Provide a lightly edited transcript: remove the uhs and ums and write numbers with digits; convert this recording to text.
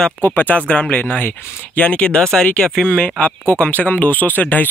आपको 50 ग्राम लेना है, यानी कि 10 आरी के अफीम में आपको कम से कम 200 से 250।